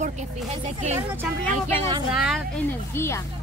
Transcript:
Porque fíjese que hay que agarrar energía.